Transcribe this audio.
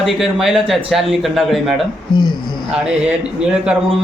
अधिकारी महिलाच आहेत, शालिनी खंडागळे मॅडम. आणि हे निळेकर म्हणून.